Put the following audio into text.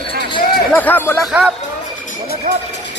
หมดแล้วครับ หมดแล้วครับ หมดแล้วครับ